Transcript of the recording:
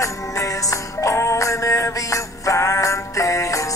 This, oh, whenever you find this.